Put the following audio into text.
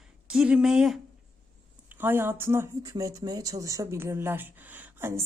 Girmeye, hayatına hükmetmeye çalışabilirler. Hani.